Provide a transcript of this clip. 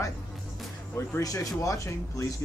Right. Well, we appreciate you watching. Please.